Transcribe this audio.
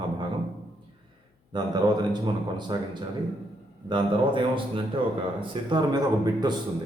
ఆ భాగం. దాని తర్వాత నుంచి మనం కొనసాగించాలి. దాని తర్వాత ఏమొస్తుందంటే ఒక సితార్ మీద ఒక బిట్ వస్తుంది.